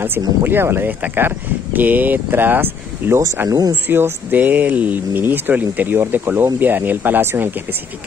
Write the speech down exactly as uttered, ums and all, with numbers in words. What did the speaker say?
Simón Bolívar. Vale destacar que tras los anuncios del ministro del Interior de Colombia, Daniel Palacios, en el que especificaba